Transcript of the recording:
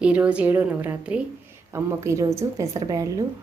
ఈరోజు ఏడో నవరాత్రి. అమ్మకు ఈరోజు పెసరబ్యాళ్ళు.